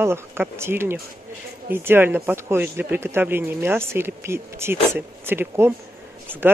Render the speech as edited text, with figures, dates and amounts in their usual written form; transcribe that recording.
Коптильнях. Идеально подходит для приготовления мяса или птицы целиком с.